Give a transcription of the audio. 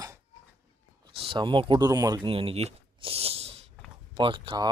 செம்ம கொடூரமாக இருக்குங்க இன்றைக்கி. அப்பா.